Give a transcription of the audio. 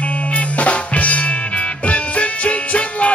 Pimps and cheats and